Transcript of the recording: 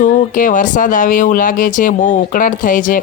કે વરસાદ આવે એવું લાગે છે, બહુ ઉકળાટ થાય છે.